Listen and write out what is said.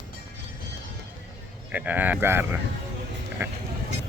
Ayan, lugar.